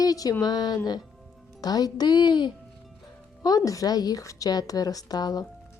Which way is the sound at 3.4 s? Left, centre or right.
Left.